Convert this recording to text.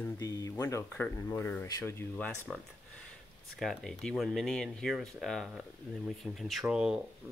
The window curtain motor I showed you last month. It's got a D1 Mini in here, then we can control